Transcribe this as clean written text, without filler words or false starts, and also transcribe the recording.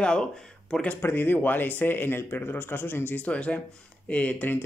Porque has perdido igual ese, en el peor de los casos, insisto, ese 30.